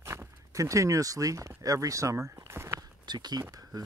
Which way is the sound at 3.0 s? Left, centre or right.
Right.